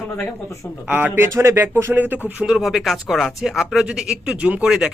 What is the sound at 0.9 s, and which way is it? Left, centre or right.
Speech, right.